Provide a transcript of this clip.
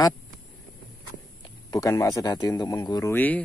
Bukan maksud hati untuk menggurui.